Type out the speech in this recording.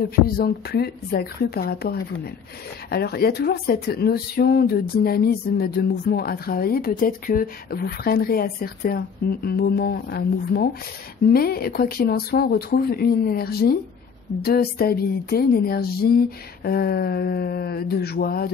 De plus en plus accrue par rapport à vous-même. Alors, il y a toujours cette notion de dynamisme, de mouvement à travailler. Peut-être que vous freinerez à certains moments un mouvement, mais quoi qu'il en soit, on retrouve une énergie de stabilité, une énergie de joie,